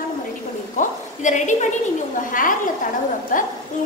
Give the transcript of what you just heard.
நம்ம ரெடி பண்ணியிருக்கோம். இதை ரெடி பண்ணி நீங்கள் உங்கள் ஹேரில் தடவுறப்ப.